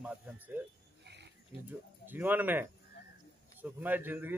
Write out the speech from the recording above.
माध्यम से कि जो जीवन में सुखमय जिंदगी।